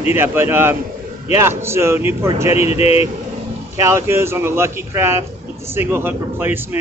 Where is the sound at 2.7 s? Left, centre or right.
Left.